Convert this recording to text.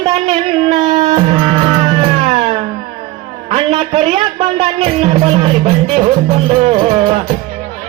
ನಿನ್ನ ಅಣ್ಣ ಕರಿಯಾಕ್ ಬಂದ ನಿನ್ನ ಕೊಲಾರಿ ಬಂಡಿ ಹುಡ್ಕೊಂಡು.